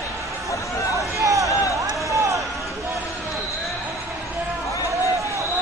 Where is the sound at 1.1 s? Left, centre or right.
Right.